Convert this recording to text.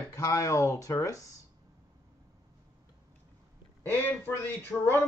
Kyle Turris. And for the Toronto